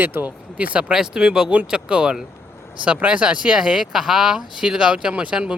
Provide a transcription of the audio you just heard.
देतो. ती सरप्राईज तुम्ही बघून चक्क व्हाल. सरप्राईज अशी आहे का हा शिलगावच्या मशानभूमी.